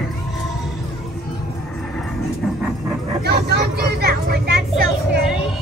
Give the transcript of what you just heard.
No, don't do that one. That's so scary.